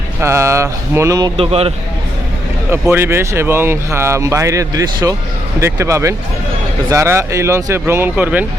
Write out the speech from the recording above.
মনোমুগ্ধকর পরিবেশ এবং বাইরের দৃশ্য দেখতে পাবেন। যারা এই লঞ্চে ভ্রমণ করবেন।